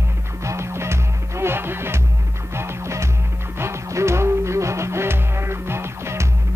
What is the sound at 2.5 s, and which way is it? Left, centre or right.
Music, right.